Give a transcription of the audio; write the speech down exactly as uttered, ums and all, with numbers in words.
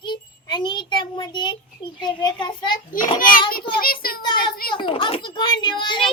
आणि इथं मध्ये इथे एक असं असं असं घाणेवाला.